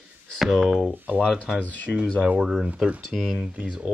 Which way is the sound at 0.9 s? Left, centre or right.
Right.